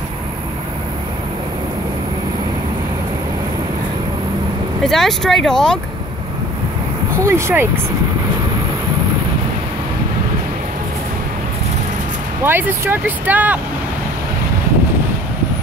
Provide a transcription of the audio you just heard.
Is that a stray dog? Holy shakes. Why is this trucker stop?